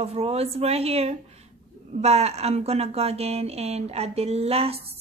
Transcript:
Of rows right here, but I'm gonna go again and at the last.